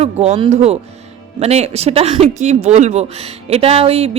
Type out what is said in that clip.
গন্ধ, মানে সেটা কি বলবো, এটা ওই।